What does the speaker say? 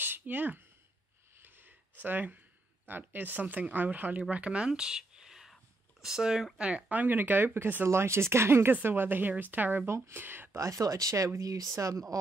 Yeah, so that is something I would highly recommend. So anyway, I'm going to go because the light is going, because the weather here is terrible. But I thought I'd share with you some